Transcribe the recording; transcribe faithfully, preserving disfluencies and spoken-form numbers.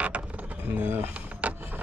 No.